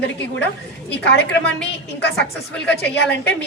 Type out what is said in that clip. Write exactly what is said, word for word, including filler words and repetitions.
అందరికీ కూడా ఈ కార్యక్రమాన్ని ఇంకా సక్సెస్ఫుల్ గా చేయాలంటే.